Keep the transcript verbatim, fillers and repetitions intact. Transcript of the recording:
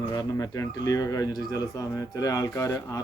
കാരണം മെറ്റേണിറ്റി ലീവൊക്കെ കഴിഞ്ഞിട്ട് ചില സമയം ചില ആൾക്കാർ.